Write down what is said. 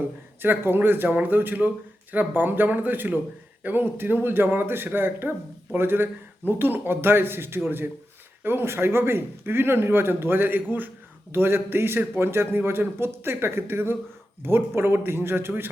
সেটা কংগ্রেস জামানাতেও ছিল, সেটা বাম জামানাতেও ছিল এবং তৃণমূল জামানাতে সেটা একটা বলা চলে নতুন অধ্যায় সৃষ্টি করেছে। এবং স্বাভাবিকভাবেই বিভিন্ন নির্বাচন 2021, 2023-এর পঞ্চায়েত নির্বাচন প্রত্যেকটা ক্ষেত্রে কিন্তু ভোট পরবর্তী হিংসার ছবি।